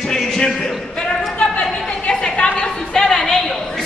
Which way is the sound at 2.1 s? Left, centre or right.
Left.